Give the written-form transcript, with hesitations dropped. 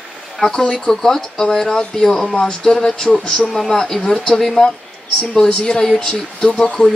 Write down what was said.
A koliko god ovaj rad bio omaž drveću, šumama i vrtovima, simbolizirajući duboku.